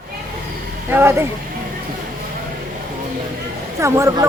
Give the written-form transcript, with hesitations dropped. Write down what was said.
रेवा दे. समोर.